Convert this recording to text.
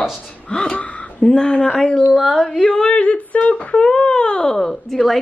Nana, I love yours. It's so cool. Do you like